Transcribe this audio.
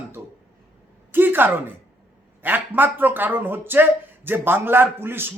কি কারণে? একমাত্র কারণ হচ্ছে যে বাংলার পুলিশ।